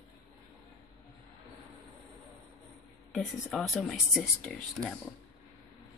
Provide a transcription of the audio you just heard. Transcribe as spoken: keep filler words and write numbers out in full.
This is also my sister's level.